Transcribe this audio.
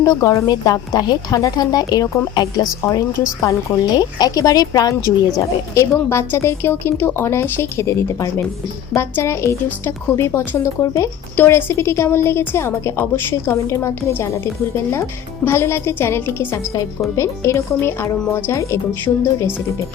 গরমের দাবদাহে ঠান্ডা ঠান্ডা এরকম এক glass orange juice পান করলে একেবারে প্রাণ জুড়িয়ে যাবে এবং বাচ্চাদেরকেও কিন্তু অনায়াসেই খেতে দিতে পারবেন। বাচ্চারা এই জুসটা খুবই পছন্দ করবে। তো রেসিপিটি কেমন লেগেছে আমাকে অবশ্যই কমেন্টের মাধ্যমে জানাতে ভুলবেন না। ভালো লাগলে চ্যানেলটিকে সাবস্ক্রাইব করবেন এরকমই আরও মজার এবং সুন্দর রেসিপি পেতে।